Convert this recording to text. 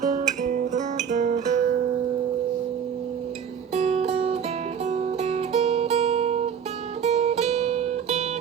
(no speech)